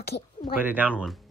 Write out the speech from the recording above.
Okay. Put it down one.